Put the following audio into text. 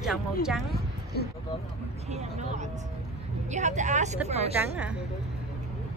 Chọn màu trắng. You have to ask. Thích màu trắng hả?